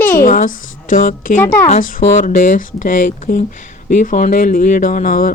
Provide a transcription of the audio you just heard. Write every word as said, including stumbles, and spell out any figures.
Was stalking us for days, taking. We found a lead on our.